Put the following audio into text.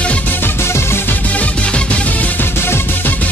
(no speech)